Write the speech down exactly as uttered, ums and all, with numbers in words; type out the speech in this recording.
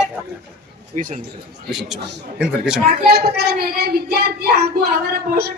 ಪ್ರಾಧ್ಯಾಪಕರ ಮೇಲೆ ವಿದ್ಯಾರ್ಥಿ ಹಾಗೂ ಅವರ ಪೋಷಕರ.